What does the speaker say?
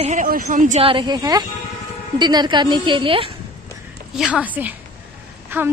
और हम जा रहे हैं डिनर करने के लिए। यहाँ से हम।